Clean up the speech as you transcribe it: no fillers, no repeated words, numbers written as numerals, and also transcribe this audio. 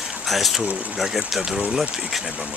აი ეს თუ გაკეთდა დროულად, იქნება.